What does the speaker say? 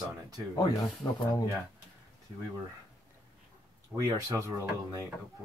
On it too. Oh yeah, no problem. Yeah. See, we ourselves were a little late.